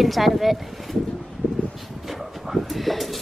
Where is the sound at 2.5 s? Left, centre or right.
Centre.